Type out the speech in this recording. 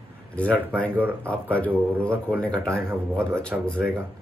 Result पाएंगे और आपका जो रोज़ा खोलने का टाइम है वो बहुत अच्छा गुजरेगा।